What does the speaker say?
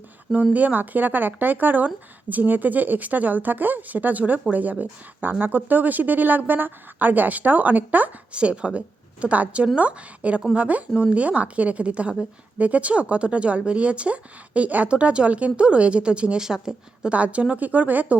নুন দিয়ে মাখিয়ে রাখার একটাই কারণ, ঝিঙেতে যে এক্সট্রা জল থাকে সেটা ঝরে পড়ে যাবে, রান্না করতেও বেশি দেরি লাগবে না, আর গ্যাসটাও অনেকটা সেভ হবে। তো তার জন্য এরকমভাবে নুন দিয়ে মাখিয়ে রেখে দিতে হবে। দেখেছো কতটা জল বেরিয়েছে? এই এতটা জল কিন্তু রয়ে যেত ঝিঙের সাথে। তো তার জন্য কি করবে, তো।